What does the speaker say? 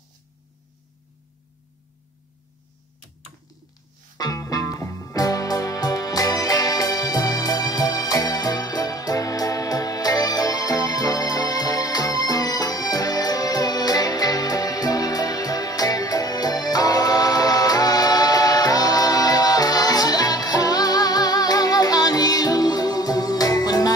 Should I call on you when my